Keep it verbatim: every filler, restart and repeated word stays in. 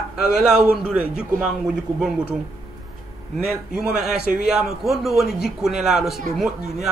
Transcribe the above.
A wela wondude jikku ma ngo jikku bongu tun. Ne yumma men Aïcha wiyama ko honɗum woni jikku nelaɗo si ɓe moƴƴi.